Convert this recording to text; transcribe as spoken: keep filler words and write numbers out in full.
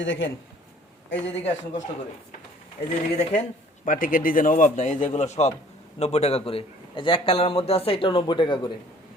দেখেন, এই যে এদিকে আসেন কষ্ট করে, এই যে এদিকে দেখেন বাটিকের ডিজাইন অভাব নাই। এই যেগুলো সব নব্বই টাকা করে। এই যে এক কালারের মধ্যে আছে, এটাও নব্বই টাকা করে।